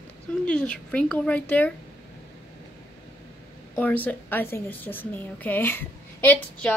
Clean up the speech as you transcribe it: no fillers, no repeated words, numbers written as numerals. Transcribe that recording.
Something just wrinkle right there. Or is it? I think it's just me, okay? It's just.